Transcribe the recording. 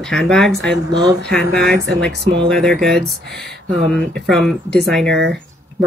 Handbags. I love handbags and like small leather goods from designer.